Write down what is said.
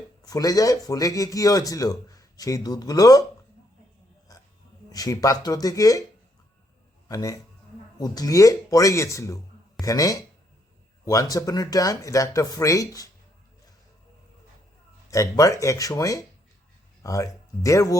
ফুলে যায়। ফুলে গিয়ে কী হয়েছিল? সেই দুধগুলো সেই পাত্র থেকে মানে উতলিয়ে পড়ে গিয়েছিল। এখানে ওয়ান্স আপন এ টাইম, এটা একটা ফ্রেজ, একবার এক সময়ে। আর দের।